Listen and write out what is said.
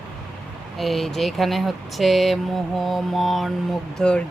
এই যে এখানে হচ্ছে মোহ মন মুগ্ধর।